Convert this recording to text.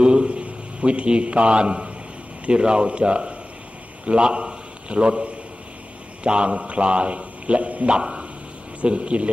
วิธีการ ที่เราจะ ละลด จางคลายและดับ ซึ่งกิเล